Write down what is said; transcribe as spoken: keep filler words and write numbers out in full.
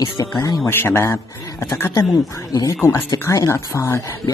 الاستقلال والشباب، أتقدم إليكم أصدقائي الأطفال.